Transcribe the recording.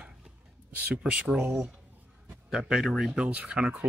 Super Skrull. That Beta Ray Bill's kind of cool.